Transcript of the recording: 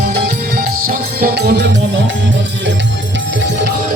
শক্ত করে মনন।